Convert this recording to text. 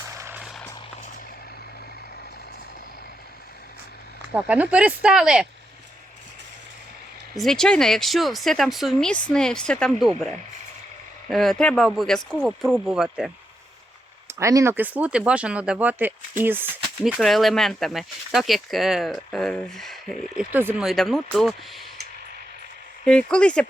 Так, а ну перестали! Звичайно, якщо все там сумісне, все там добре. Треба обов'язково пробувати. Амінокислоти бажано давати із мікроелементами. Так як хто зі мною давно, то колись я